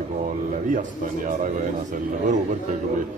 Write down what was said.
Pool Viiaston ja Raivo Enasel Võru võrkpalliklubi.